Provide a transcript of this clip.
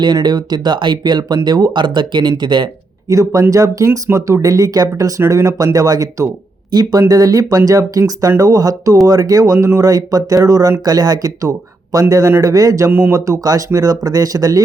ನಡೆಯುತ್ತಿದ್ದ ಐಪಿಎಲ್ ಪಂದ್ಯವು ಅರ್ಧಕ್ಕೆ ನಿಂತಿದೆ. ಇದು ಪಂಜಾಬ್ ಕಿಂಗ್ಸ್ ಮತ್ತು ಡೆಲ್ಲಿ ಕ್ಯಾಪಿಟಲ್ಸ್ ನಡುವಿನ ಪಂದ್ಯವಾಗಿತ್ತು. ಈ ಪಂದ್ಯದಲ್ಲಿ ಪಂಜಾಬ್ ಕಿಂಗ್ಸ್ ತಂಡವು 10 ಓವರ್ಗೆ 122 ರನ್ ಕಲೆ ಹಾಕಿತ್ತು. ಪಂದ್ಯದ ನಡುವೆ ಜಮ್ಮು ಮತ್ತು ಕಾಶ್ಮೀರದ ಪ್ರದೇಶದಲ್ಲಿ.